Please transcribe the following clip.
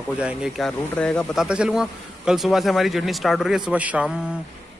को जाएंगे, क्या रूट रहेगा बताता चलूँगा। कल सुबह से हमारी जर्नी स्टार्ट हो रही है। सुबह शाम।